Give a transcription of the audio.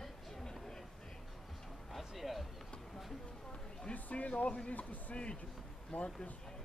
I see how it is. He's seen all he needs to see, Marcus.